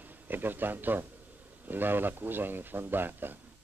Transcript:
E pertanto l'accusa è infondata.